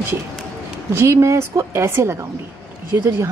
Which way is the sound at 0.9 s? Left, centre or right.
Right.